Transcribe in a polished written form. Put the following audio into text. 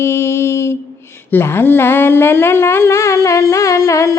లా లా లా లా లా లా లా లా.